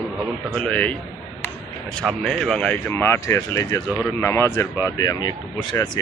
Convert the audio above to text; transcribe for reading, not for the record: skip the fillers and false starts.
ভবনটা হলো এই সামনে, এবং এই যে মাঠে আসলে এই যে জোহরের নামাজের বাদে আমি একটু বসে আছি।